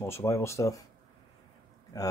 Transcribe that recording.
Survival stuff.